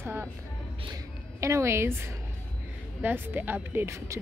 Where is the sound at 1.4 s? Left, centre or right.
Right.